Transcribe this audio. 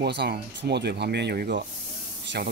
上触摸嘴旁边有一个小的。